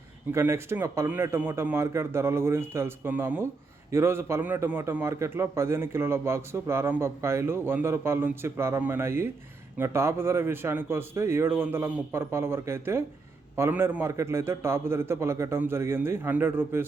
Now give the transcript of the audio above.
ఇంకా నెక్స్ట్ ఇంకా Palamaner tomato market ధరల గురించి తెలుసుకుందాము. ఈరోజు పలమనేరు టమోటా మార్కెట్లో 15 కిలోల బాక్సు ప్రారంభ కాయలు 100 రూపాయల నుంచి ప్రారంభమైనాయి. ఇంకా టాప్ ధర విషయానికి వస్తే 730 రూపాయల వరకు అయితే పలమనేరు మార్కెట్లో అయితే టాప్ ధర అయితే పలకటం జరిగింది. 100 రూపీస్.